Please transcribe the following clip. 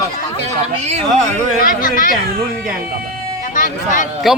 เออรุ่นนี้แก่งรุ่นนี้แก่ง กลับบ้านกลับบ้าน ก็